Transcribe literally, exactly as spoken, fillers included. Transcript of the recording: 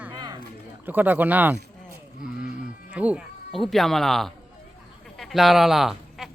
တခွတ်တခွနန်အခုအခုပြန်မလားလာလာလား။